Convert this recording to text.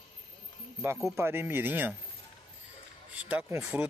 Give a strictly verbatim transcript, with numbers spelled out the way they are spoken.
Bacupari mirim, ó, está com fruto.